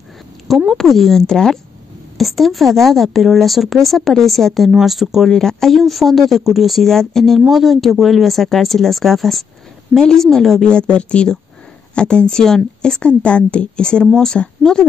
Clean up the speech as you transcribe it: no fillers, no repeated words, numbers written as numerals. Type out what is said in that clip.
¿Cómo ha podido entrar? Está enfadada, pero la sorpresa parece atenuar su cólera. Hay un fondo de curiosidad en el modo en que vuelve a sacarse las gafas. Melis me lo había advertido. Atención, es cantante, es hermosa, no debe